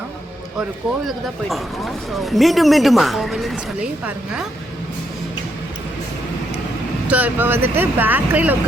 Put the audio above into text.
ஒரு கோவிலுக்கு தான் போயிட்டுருக்கோம். ஸோ மீண்டும் மீண்டுமா? கோவிலுன்னு சொல்லி பாருங்கள். ஸோ இப்போ வந்துட்டு பேக்கரியில்.